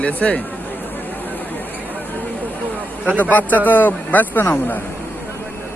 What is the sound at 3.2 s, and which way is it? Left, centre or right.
Speech, left.